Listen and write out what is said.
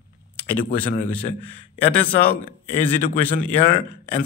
এইটো কুৱেশ্যন হৈ গৈছে। ইয়াতে চাওক, এই যিটো কুৱেশ্যন, ইয়াৰ।